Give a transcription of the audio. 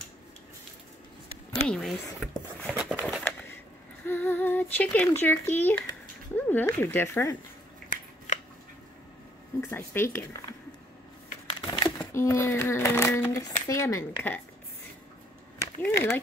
Anyways. Chicken jerky. Ooh, those are different. Looks like bacon. And salmon cuts. You really like